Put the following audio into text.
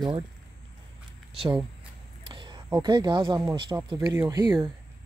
Yard. So, okay guys, I'm going to stop the video here.